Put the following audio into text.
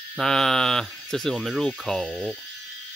那这是我们入口。